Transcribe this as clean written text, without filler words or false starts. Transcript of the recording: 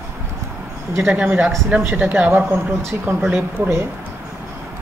যেটাকে আমি রাখছিলাম সেটাকে আবার control C control F করে।